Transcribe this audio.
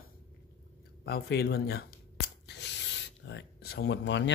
Bao phê luôn nhỉ. Đấy, xong một món nhá.